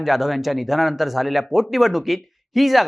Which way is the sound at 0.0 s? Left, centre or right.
Centre.